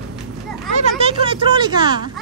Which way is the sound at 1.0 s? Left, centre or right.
Centre.